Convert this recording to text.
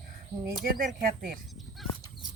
নিজেদের ক্ষেতের।